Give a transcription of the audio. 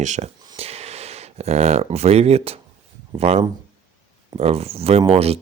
Вивід вам ви можете.